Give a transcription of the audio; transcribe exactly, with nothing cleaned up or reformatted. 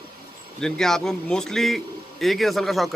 जिनके आपको मोस्टली एक ही नस्ल का शौक।